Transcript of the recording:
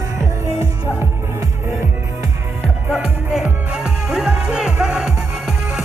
우리 같이.